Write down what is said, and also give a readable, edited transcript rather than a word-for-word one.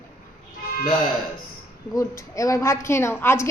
ব্যাস। গুড, এবার ভাত খেয়ে নাও। আজকে।